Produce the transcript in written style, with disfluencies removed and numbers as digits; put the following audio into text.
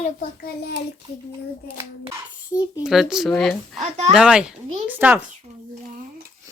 Поки ляльки людям. Всі Працює. Давай, Він став. працює.